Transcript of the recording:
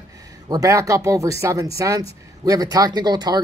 We're back up over 7 cents. We have a technical target.